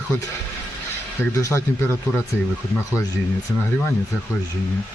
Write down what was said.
Выход, як дійшла температура, цей выход на охлаждение. Це нагрівання, це охлаждение.